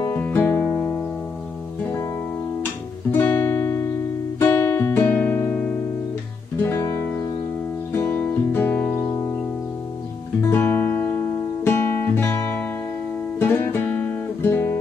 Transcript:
(no speech)